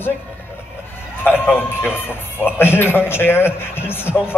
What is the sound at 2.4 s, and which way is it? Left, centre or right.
A man's voice, left.